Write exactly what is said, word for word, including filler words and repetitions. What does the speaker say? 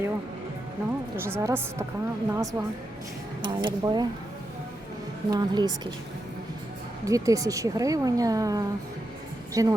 Ну, вже зараз така назва, якби на англійській. дві тисячі гривень. Жіночий.